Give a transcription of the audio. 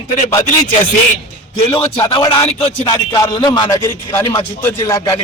వెంటనే బదిలీ చేసి తెలుగు చదవడానికి వచ్చిన అధికారులను మా నగరికి కానీ మా చిత్తూరు జిల్లాకు కానీ.